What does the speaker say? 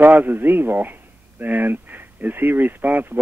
Causes evil, then is he responsible?